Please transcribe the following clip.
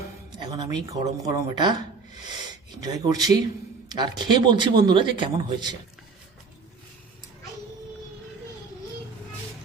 এখন আমি গরম গরম এটা এনজয় করছি আর খেয়ে বলছি বন্ধুরা যে কেমন হয়েছে।